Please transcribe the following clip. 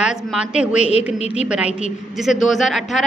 मानते हुए एक नीति बनाई थी, जिसे 2018।